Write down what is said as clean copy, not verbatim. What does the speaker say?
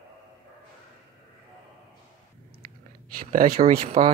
Special response.